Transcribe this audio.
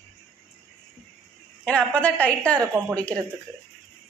ஏன்னா அப்போ தான் டைட்டாக இருக்கும் பிடிக்கிறதுக்கு.